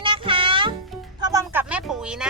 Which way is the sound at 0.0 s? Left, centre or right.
Centre.